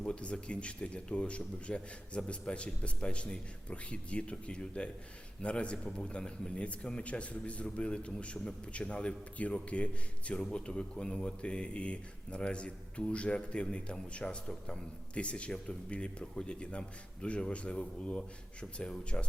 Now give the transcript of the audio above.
Роботи закінчити для того, щоб вже забезпечити безпечний прохід діток і людей. Наразі по Богдана Хмельницького ми часть робіт зробили, тому що ми починали в ті роки цю роботу виконувати, і наразі дуже активний там участок, там тисячі автомобілів проходять, і нам дуже важливо було, щоб цей участок.